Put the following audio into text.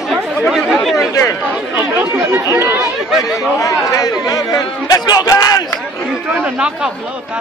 How many people are in there? 10, 11. Let's go, guys! He's doing the knockout blow.